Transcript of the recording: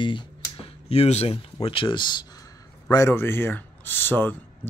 Using, which is right over here. So.